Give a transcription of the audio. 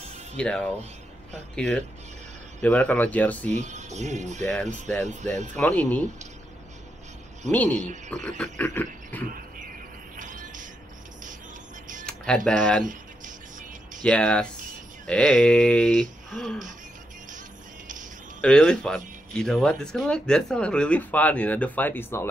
You know, cute. Dia kalau jersey. Ooh, dance, dance, dance. Come on, ini. Mini. Headband. Yes. Hey. Really fun. You know what? It's kind of like that's like really fun. You know, the vibe is not.